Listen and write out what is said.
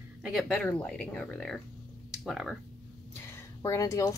I get better lighting over there. Whatever. We're gonna deal